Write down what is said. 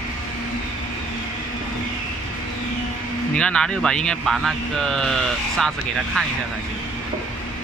你看拿600应该把那个沙子给它看一下才行。